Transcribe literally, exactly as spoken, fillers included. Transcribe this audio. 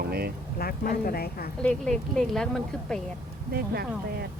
แน่ รักมากตัวใดค่ะ เลขเลขเลขหลักมันคือแปด เลขหลักแปด